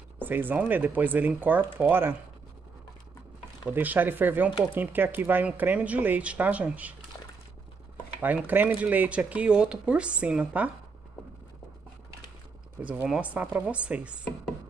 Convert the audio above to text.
Vocês vão ver, depois ele incorpora. Vou deixar ele ferver um pouquinho, porque aqui vai um creme de leite, tá, gente? Vai um creme de leite aqui e outro por cima, tá? Depois eu vou mostrar pra vocês.